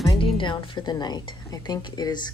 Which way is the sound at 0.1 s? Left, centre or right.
Centre.